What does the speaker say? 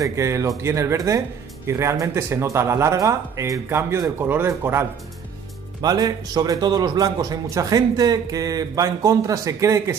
Que lo tiene el verde y realmente se nota a la larga el cambio del color del coral, ¿vale? Sobre todo los blancos, hay mucha gente que va en contra, se cree que